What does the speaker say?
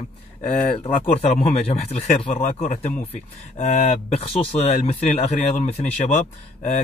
ال raccord ترى مهم يا جماعة الخير، في ال raccord اهتموا فيه. بخصوص الممثلين الآخرين أيضا الممثلين الشباب.